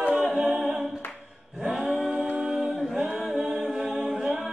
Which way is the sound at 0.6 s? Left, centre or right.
Centre.